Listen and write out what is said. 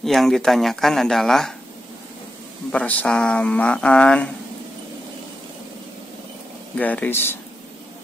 Yang ditanyakan adalah persamaan garis.